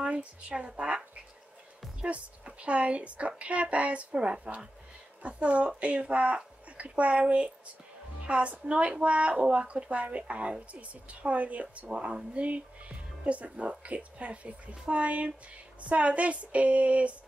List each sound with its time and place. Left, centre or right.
0.0 s a woman's voice: right